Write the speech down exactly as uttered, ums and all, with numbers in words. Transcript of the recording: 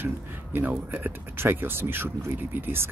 You know, a, a tracheostomy shouldn't really be discussed.